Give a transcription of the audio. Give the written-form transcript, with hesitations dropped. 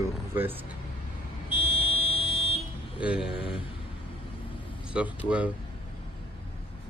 Vest Software.